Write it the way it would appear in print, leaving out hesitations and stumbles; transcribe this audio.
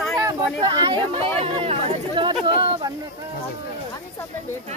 आयौँ भनेको। हजुरहरू हो भन्नु। हामी सबै भेट।